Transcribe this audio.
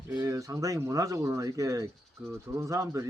예, 상당히 문화적으로는 이게 그 들어온 사람들이.